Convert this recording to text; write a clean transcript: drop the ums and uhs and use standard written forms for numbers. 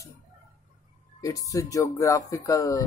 Its geographical.